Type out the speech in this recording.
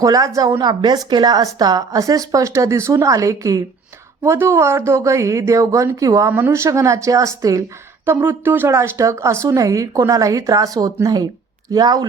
खोलात जाऊन अभ्यास केला असता असे स्पष्ट दिसून आले की वधूवर दोघंही देवगण किंवा मनुष्यगणाचे असतील तर मृत्यू षडाष्टक असूनही कोणालाही त्रास होत नाही. या.